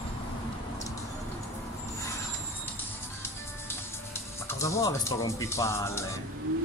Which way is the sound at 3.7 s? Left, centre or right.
Centre.